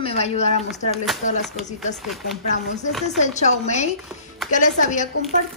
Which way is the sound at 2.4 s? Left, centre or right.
Left.